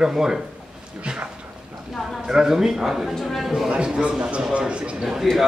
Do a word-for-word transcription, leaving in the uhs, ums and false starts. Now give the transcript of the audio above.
More. Razumi?